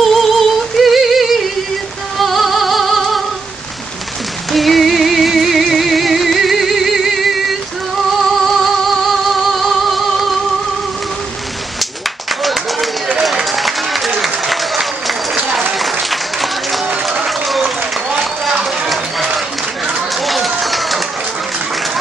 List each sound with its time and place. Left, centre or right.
0.0 s music: centre
4.5 s music: centre
12.4 s run: centre
13.5 s applause: centre
18.5 s a sound: centre
18.9 s a sound: centre
20.2 s run: centre